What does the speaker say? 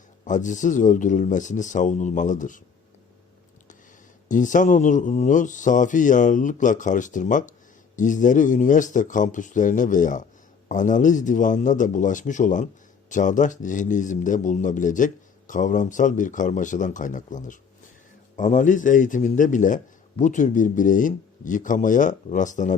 Acısız öldürülmesini savunulmalıdır. İnsan onurunu safi yararlılıkla karıştırmak, izleri üniversite kampüslerine veya analiz divanına da bulaşmış olan çağdaş nihilizmde bulunabilecek kavramsal bir karmaşadan kaynaklanır. Analiz eğitiminde bile bu tür bir bireyin yıkamaya rastlanabilir.